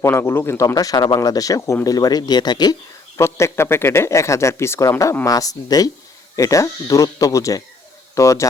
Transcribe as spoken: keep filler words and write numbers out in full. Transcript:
পোনাগুলো কিন্তু আমরা সারা বাংলাদেশে হোম ডেলিভারি দিয়ে থাকি। প্রত্যেকটা প্যাকেটে এক হাজার পিস করে আমরা মাছ দেই, এটা দূরত্ব বুঝে। তো।